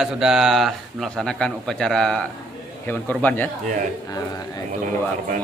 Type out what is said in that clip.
Sudah melaksanakan upacara hewan kurban ya. Iya. Nah, itu.